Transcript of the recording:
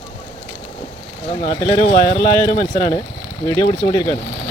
അത് നാട്ടിലൊരു വൈറലായ ഒരു മനുഷ്യനാണ്, വീഡിയോ പിടിച്ചുകൊണ്ടിരിക്കുകയാണ്.